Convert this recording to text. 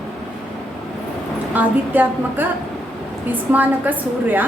ಆದಿತ್ಯಾತ್ಮಕ ವಿಸ್ಮಾನಕ ಸೂರ್ಯ.